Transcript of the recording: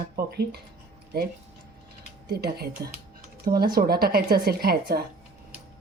Pocket type ते टाकायचं. तुम्हाला सोडा टाकायचा असेल खायचा.